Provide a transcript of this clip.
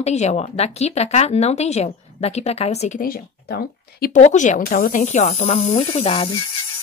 Tem gel, ó. Daqui pra cá não tem gel. Daqui pra cá eu sei que tem gel. Então, e pouco gel. Então, eu tenho que, ó, tomar muito cuidado.